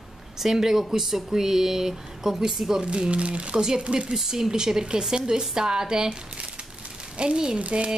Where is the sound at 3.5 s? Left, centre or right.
Right.